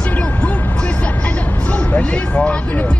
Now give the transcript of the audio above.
That shit tall as hell.